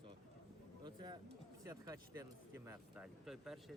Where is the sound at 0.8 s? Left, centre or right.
Centre.